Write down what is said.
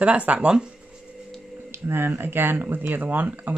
So that's that one. And then again with the other one, I'm